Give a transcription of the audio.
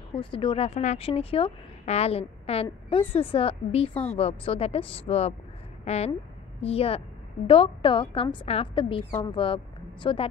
Who's the doer of an action here? Alan. And is is a be form verb, so that is verb. And here doctor comes after be form verb, so that